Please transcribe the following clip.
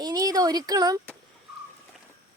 ഇനി ഇത് ഒരുക്കണം.